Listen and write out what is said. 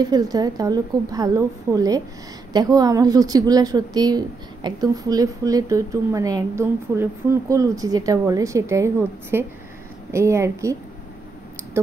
ফেলতে হয়, তাহলে খুব ভালো ফোলে। দেখো আমার লুচিগুলা সত্যি একদম ফুলে ফুলে টইটুম, মানে একদম ফুলে ফুলকো লুচি যেটা বলে সেটাই হচ্ছে এই আর কি। তো।